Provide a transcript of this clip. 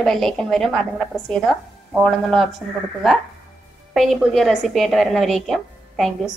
Bell icon വരും, അതും കൂടെ പ്രസ് ചെയ്ത് ഓൾ എന്നുള്ള ഓപ്ഷൻ കൊടുക്കുക. അപ്പോൾ ഇനി പുതിയ റെസിപ്പി ആയിട്ട് വരുന്നവരേക്കും thank you.